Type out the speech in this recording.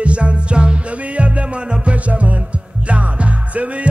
Strong, so we have them under pressure, man. Lord, so we.